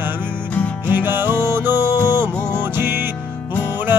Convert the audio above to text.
う笑顔の文字。ほら。